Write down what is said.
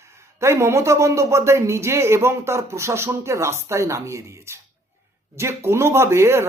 তাই মমতা বন্দ্যোপাধ্যায় নিজে এবং তার প্রশাসনকে রাস্তায় নামিয়ে দিয়েছে যে কোনোভাবে।